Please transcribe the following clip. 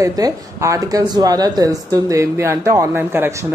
అయితే ఆర్టికల్స్ ద్వారా తెలుస్తుంది ఏంటి అంటే ఆన్లైన్ కరెక్షన్.